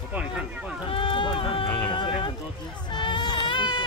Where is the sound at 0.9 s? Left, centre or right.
Left.